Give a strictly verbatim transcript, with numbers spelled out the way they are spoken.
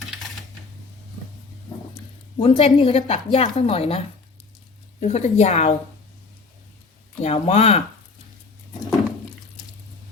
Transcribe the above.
วุ้นเส้นนี่เขาจะตักยากสักหน่อยนะ คือเขาจะยาว ยาวมาก